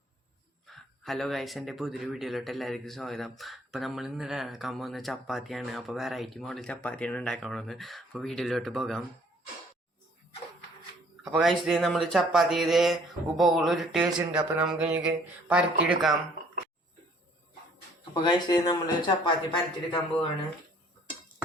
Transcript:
Hello guys, എന്റെ പുതിയൊരു വീഡിയോയിലോട്ട് എല്ലാവർക്കും സ്വാഗതം. അപ്പോൾ നമ്മൾ ഇന്ന് ഉണ്ടാക്കാൻ പോകുന്ന ചപ്പാത്തിയാണ്. അപ്പോൾ വെറൈറ്റി മോഡൽ ചപ്പാത്തിയാണ് ഉണ്ടാക്കാൻ പോകുന്നത്. അപ്പോൾ വീഡിയോയിലോട്ട് പോകാം. അപ്പോൾ ഗൈസ്, നമ്മൾ ചപ്പാത്തി ഇത് ബൗൾ ഉരുട്ടി വെച്ചിട്ടുണ്ട്. അപ്പോൾ നമുക്ക് എനിക്ക് പരത്തിയെടുക്കാം. അപ്പോൾ ഗൈസ്, നമ്മൾ ചപ്പാത്തി പരത്തിയെടുക്കാൻ പോവാണ്.